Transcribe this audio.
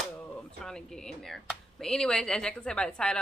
So I'm trying to get in there. But anyways, as you can tell by the title,